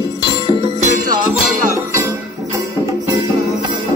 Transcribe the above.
(no speech)